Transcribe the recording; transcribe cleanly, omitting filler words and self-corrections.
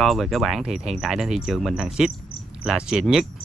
Về cơ bản thì hiện tại trên thị trường mình thằng Six là xịn nhất.